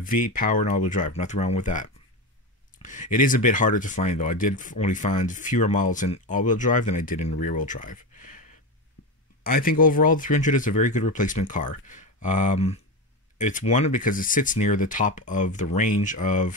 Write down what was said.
V8 power and all-wheel drive. Nothing wrong with that. It is a bit harder to find, though. I did only find fewer models in all-wheel drive than I did in rear-wheel drive. I think overall the 300 is a very good replacement car. It's one because it sits near the top of the range of